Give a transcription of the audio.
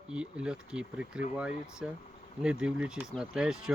І льотки прикриваються, не дивлячись на те, що.